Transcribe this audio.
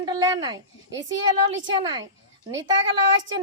লে নাই, এসিএলও লিছে নাই, নেতা গেলা আসছে।